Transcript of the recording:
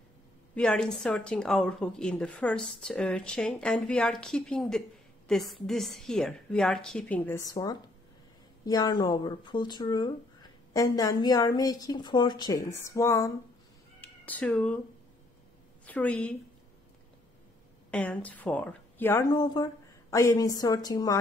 We are inserting our hook in the first chain, and we are keeping this here. We are keeping this one. Yarn over, pull through, and then we are making 4 chains. 1, 2, 3, and 4. Yarn over. I am inserting my